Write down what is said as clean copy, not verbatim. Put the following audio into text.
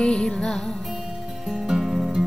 Love.